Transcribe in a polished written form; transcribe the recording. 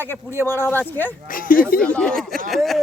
পুড়িয়ে মারা হবে আজকে।